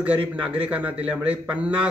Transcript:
गरीब नागरिकांना दिल्यामुळे 50.